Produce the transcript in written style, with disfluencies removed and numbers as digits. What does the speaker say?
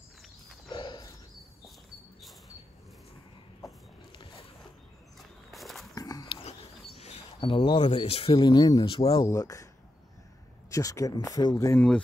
And a lot of it is filling in as well, look. Just getting filled in with